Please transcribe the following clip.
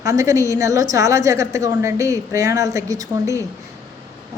అందుకని ఈ నెలలో చాలా జాగ్రత్తగా ఉండండి, ప్రయాణాలు తగ్గించుకోండి.